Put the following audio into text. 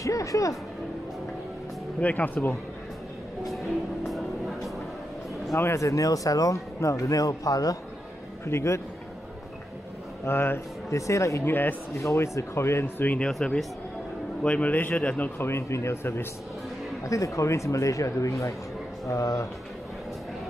Yeah, sure. Very comfortable. Now we have the nail salon. No, the nail parlor. Pretty good. They say like in US, it's always the Koreans doing nail service. Well, in Malaysia, there's no Koreans doing nail service. I think the Koreans in Malaysia are doing like